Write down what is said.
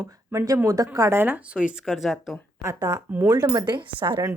म्हणजे मोदक काढायला सोयीस्कर जातो. आता मोल्डमध्ये सारण.